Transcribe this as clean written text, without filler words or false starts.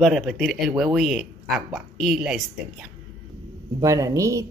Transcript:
Voy a repetir el huevo y agua y la stevia. Bananita.